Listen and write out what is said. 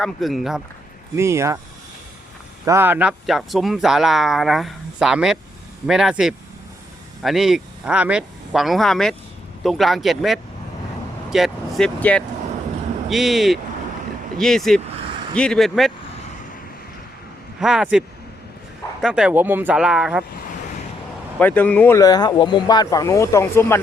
ก้ำกึ่งครับ นี่ฮะ ถ้านับจากซุ้มศาลานะ3 เมตร เมตร50อันนี้อีก5 เมตรกว่างลง5 เมตร ตรงกลาง7 เมตร 7 17 20 21 เมตร 50ตั้งแต่หัวมุมศาลาครับ ไปตรงนู้นเลยฮะหัวมุมบ้านฝั่งนู้นตรงซุ้มบัน